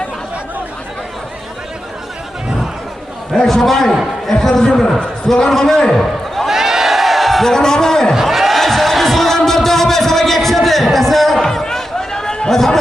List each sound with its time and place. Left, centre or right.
3.4 s a man's voice: centre
6.5 s a sound: centre
7.4 s a man's voice: centre
8.2 s music: centre
12.5 s a man's voice: centre